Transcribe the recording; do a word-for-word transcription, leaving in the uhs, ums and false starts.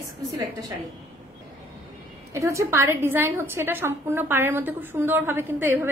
Exclusive একটা শাড়ি। এটা হচ্ছে পাড়ের ডিজাইন হচ্ছে এটা সম্পূর্ণ পাড়ের মধ্যে খুব সুন্দরভাবে কিন্তু এভাবে।